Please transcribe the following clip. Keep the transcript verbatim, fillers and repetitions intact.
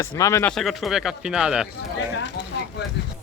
Mamy naszego człowieka w finale.